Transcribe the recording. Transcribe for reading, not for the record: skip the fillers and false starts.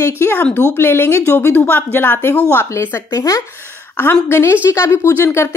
देखिए हम धूप ले लेंगे, जो भी धूप आप जलाते हो वो आप ले सकते हैं। हम गणेश जी का भी पूजन करते।